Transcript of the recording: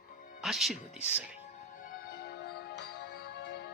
ಆಶೀರ್ವದಿಸಲಿ.